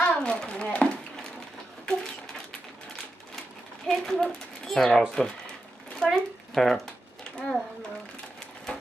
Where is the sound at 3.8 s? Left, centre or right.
Centre.